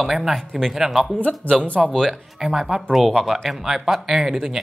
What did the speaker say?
Em này thì mình thấy rằng nó cũng rất giống so với em iPad Pro hoặc là em iPad Air đến từ nhà.